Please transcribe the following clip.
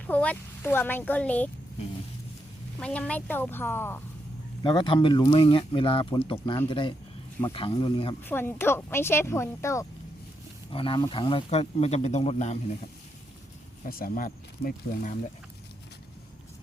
เพราะว่าตัวมันก็เล็ก มันยังไม่โตพอ แล้วก็ทำเป็นหลุมไว้อย่างเงี้ยเวลาฝนตกน้ำจะได้มาขังตรงนี้ครับ ฝนตกไม่ใช่ฝนตก เอาน้ำมาขังแล้วก็ไม่จำเป็นต้องรดน้ำเห็นไหมครับ ก็สามารถไม่เปลืองน้ำด้วย